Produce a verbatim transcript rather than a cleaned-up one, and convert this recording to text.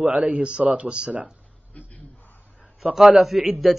عليه الصلاة والسلام. فقال في عدة.